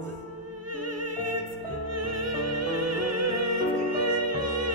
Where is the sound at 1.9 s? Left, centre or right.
Right.